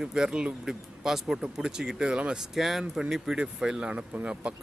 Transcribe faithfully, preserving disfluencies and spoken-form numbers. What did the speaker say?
விரல் இப்படி பாஸ்போர்ட்டை பிடிச்சிக்கிட்டு இதெல்லாம் ஸ்கேன் பண்ணி பிடிஎஃப் ஃபைலில் அனுப்புங்க. பக்கம்.